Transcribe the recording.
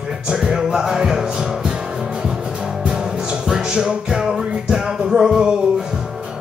Tail lights. It's a freak show gallery down the road.